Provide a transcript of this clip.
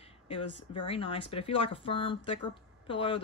It was very nice, but if you like a firm, thicker pillow,